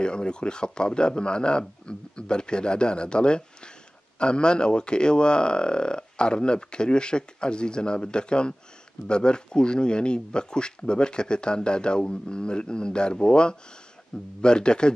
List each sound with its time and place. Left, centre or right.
0.0 s speech: left